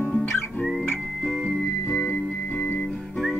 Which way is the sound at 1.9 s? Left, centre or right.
Centre.